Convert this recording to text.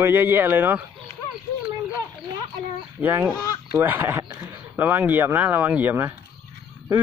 เยอะแยะเลยเนาะ ที่มันเยอะแยะเลย ยังแหวะระวังเหยียบนะ ระวังเหยียบนะ